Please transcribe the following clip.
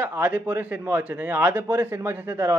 Adipurush cinema వచ్చింది. Adipurush cinema చూసిన తర్వాత.